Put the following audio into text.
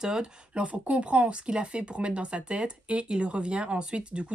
L'enfant comprend ce qu'il a fait pour mettre dans sa tête et il revient ensuite du coup.